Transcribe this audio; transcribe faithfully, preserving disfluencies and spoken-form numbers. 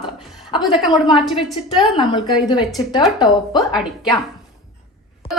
അപ്പൊ ഇതൊക്കെ അങ്ങോട്ട് മാറ്റി വെച്ചിട്ട് നമ്മൾക്ക് ഇത് വെച്ചിട്ട് ടോപ്പ് അടിക്കാം.